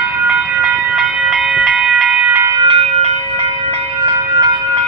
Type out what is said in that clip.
(no speech)